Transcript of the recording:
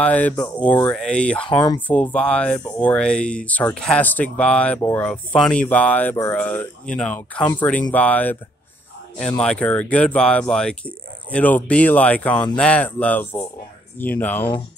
Or a harmful vibe or a sarcastic vibe or a funny vibe or a, you know, comforting vibe and like, or a good vibe, like it'll be like on that level, you know.